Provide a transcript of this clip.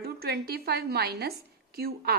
to 25 minus QR.